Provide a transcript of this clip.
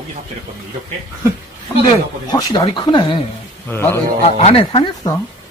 여기 삽질했거든요. 이렇게. 근데 확실히 알이 크네. 네. 맞아, 이거 안에 상했어.